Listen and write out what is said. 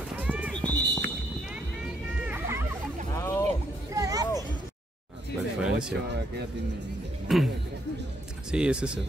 La diferencia. Sí, ese es el.